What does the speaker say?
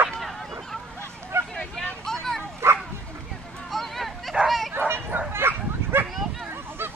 Over. Over. This way.